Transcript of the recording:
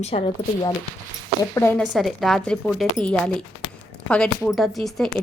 నిమిషాలకు తీయాలి. ఎప్పుడైనా సరే రాత్రిపూటే తీయాలి. పగటిపూట తీస్తే.